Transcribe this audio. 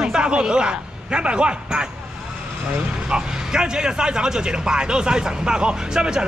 200块就好啊，200块来。好，今日一个鲨鱼肠我招一200，都鲨鱼肠200块，啥物食？